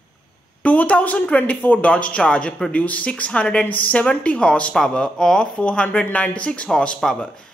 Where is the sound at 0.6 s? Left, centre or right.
Left.